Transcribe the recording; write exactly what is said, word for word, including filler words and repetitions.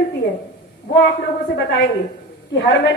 मिलती है, वो आप लोगों से बताएंगे कि हर महीने।